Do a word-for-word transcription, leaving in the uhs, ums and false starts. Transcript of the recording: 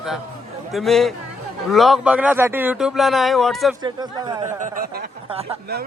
तुम्ही ब्लॉग बघण्यासाठी युट्यूबला नाही, व्हॉट्सअप स्टेटसला.